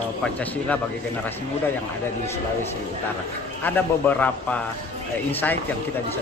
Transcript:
Pancasila bagi generasi muda yang ada di Sulawesi Utara. Ada beberapa insight yang kita bisa